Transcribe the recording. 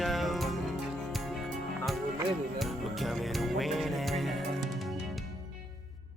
We're coming to win it.